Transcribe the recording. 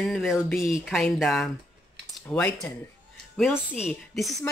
Will be kinda whitened. We'll see. This is my